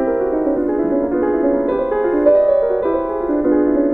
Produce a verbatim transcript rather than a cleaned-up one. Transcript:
(no speech)